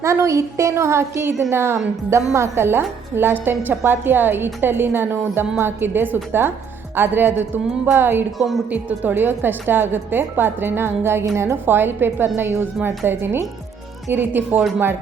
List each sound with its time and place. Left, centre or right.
0.0 s a woman's voice: right
8.4 s speech: centre
8.7 s a woman's voice: right